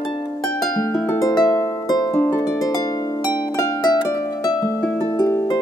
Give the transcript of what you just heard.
(no speech)